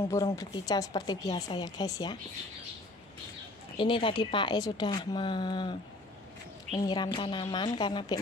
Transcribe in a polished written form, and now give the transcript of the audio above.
Burung berkicau seperti biasa ya guys ya. Ini tadi Pak E sudah menyiram tanaman karena Bek.